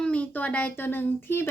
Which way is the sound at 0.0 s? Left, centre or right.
Centre.